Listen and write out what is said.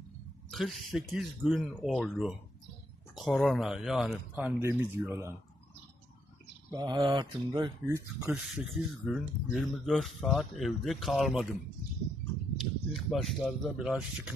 48 gün oldu. Korona yani pandemi diyorlar. Ben hayatımda hiç 48 gün 24 saat evde kalmadım. İlk başlarda biraz sıkıntı.